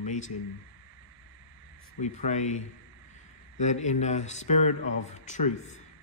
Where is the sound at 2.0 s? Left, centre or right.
Centre.